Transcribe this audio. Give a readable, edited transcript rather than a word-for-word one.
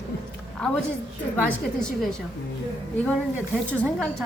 아버지 맛있게 드시고 계셔. 이거는 이제 대추 생강차.